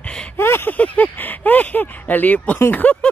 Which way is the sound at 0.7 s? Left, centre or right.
Left.